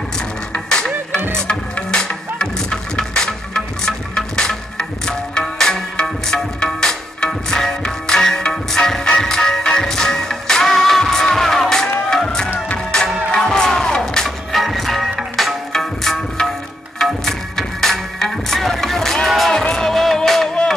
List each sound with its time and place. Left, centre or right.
0.7 s music: centre